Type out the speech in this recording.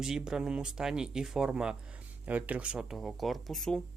Зібраному стані і форма 300-го корпусу.